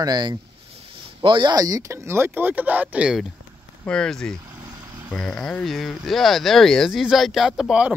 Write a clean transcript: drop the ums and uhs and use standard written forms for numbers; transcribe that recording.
Morning. Well, yeah, you can look at that dude. Where is he? Where are you? Yeah, there he is. He's like at the bottom.